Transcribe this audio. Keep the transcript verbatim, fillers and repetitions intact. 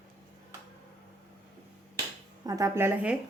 आता आपल्याला हे.